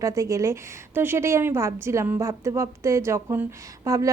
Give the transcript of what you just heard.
গেলে। তো সেটাই আমি ভাবছিলাম, ভাবতে ভাবতে যখন ভাবলাম।